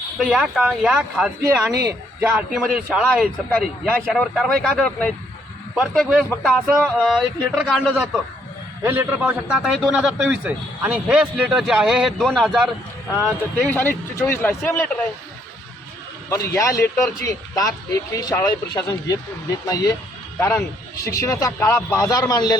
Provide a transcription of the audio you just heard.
तर या खाजगी आणि ज्या RTमध्ये शाळा आहेत सरकारी, या शाळेवर कारवाई का करत नाहीत? प्रत्येक वेळेस फक्त असं एक लेटर काढलं जातं. हे लेटर पाहू शकता, आता हे 2023 आहे आणि हेच लेटर जे आहे हे 2023 आणि 24ला सेम लेटर आहे. पण या लेटरची दाद एकही शाळा प्रशासन घेत घेत नाही आहे, कारण शिक्षणाचा काळा बाजार मानलेला.